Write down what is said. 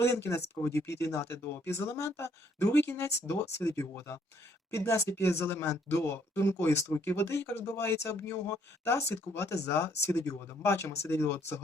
Один кінець проводів під'єднати до п'єзоелемента, другий кінець до світлодіода. Піднести п'єзоелемент до тонкої струйки води, яка розбивається об нього, та слідкувати за світлодіодом. Бачимо, світлодіод.